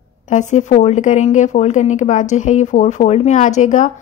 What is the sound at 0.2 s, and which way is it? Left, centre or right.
A woman's voice, left.